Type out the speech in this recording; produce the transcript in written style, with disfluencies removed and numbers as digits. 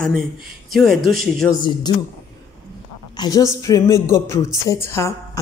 And Yul Edochie just dey do. I just pray may God protect her.